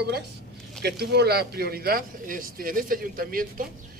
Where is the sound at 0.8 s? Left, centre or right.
Right.